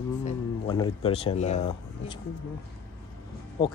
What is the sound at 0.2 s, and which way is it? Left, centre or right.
Speech, centre.